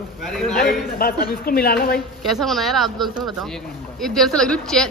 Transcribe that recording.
बस अब इसको मिला लो भाई। कैसा बना यार आप लोग तो बताओ। इतनी देर से लग रही हूँ।